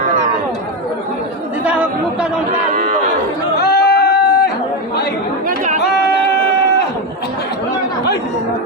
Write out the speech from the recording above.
লোকটা।